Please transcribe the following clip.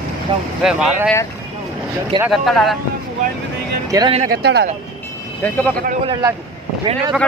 वे मार रहा है यार, केरा गत्ता डाला, केरा मैंने गत्ता डाला, इसको पकड़ को लड़ ला। पकड़।